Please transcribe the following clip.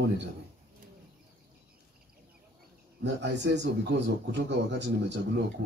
Monitor me. Na I say so because kutoka wakati nimechaguliwa.